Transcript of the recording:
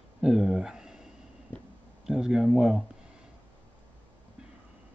That was going well.